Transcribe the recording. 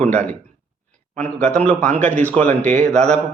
ఉండాలి. మనకు గతంలో పాన్ కార్డు తీసుకోవాలంటే దాదాపు